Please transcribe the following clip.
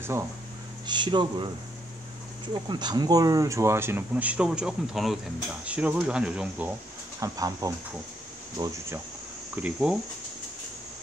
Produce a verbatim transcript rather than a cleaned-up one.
그래서 시럽을 조금 단 걸 좋아하시는 분은 시럽을 조금 더 넣어도 됩니다. 시럽을 한 요 정도, 한 반 펌프 넣어주죠. 그리고.